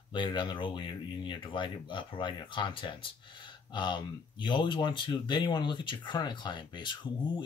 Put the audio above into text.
later down the road when you're providing your content. You always want to, then you want to look at your current client base. Who